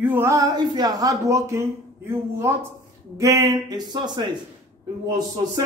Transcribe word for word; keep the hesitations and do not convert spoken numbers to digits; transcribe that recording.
You are, if you are hardworking, you will not gain a success. It was success.